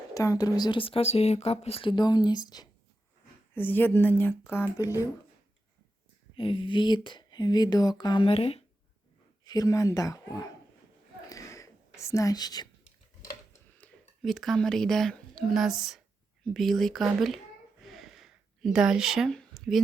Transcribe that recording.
Так, друзі, розказую, яка послідовність з'єднання кабелів від відеокамери фірма Dahua. Значить, від камери йде у нас білий кабель. Далі він